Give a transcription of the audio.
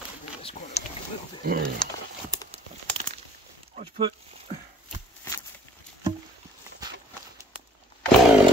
Pull this corner back a little bit. Let's put.